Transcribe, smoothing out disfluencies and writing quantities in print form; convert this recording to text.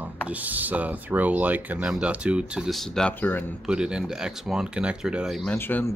Just throw like an M.2 to this adapter and put it in the X1 connector that I mentioned.